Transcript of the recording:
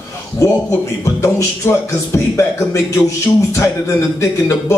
Walk with me, but don't strut, cause payback can make your shoes tighter than the dick in the butt.